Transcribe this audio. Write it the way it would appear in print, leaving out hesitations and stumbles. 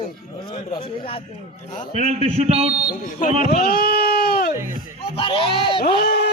Penalty shoot out Kamarpara.